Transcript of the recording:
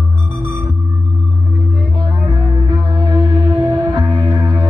(no speech)